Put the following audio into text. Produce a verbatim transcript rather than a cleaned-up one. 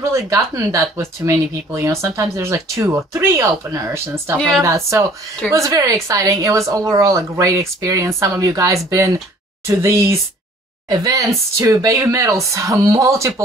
Really gotten that with too many people, you know, sometimes there's like two or three openers and stuff Yeah. like that. So True. It was very exciting. It was overall a great experience. Some of you guys been to these events, to Babymetals multiple.